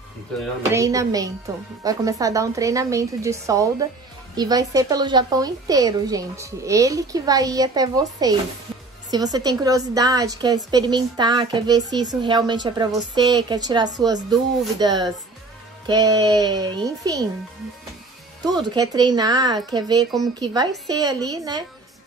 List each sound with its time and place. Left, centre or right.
0.6 s a woman's voice: centre
18.4 s a woman's voice: centre